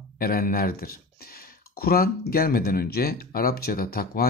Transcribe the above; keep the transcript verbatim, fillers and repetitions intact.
erenlerdir. Kur'an gelmeden önce Arapçada takva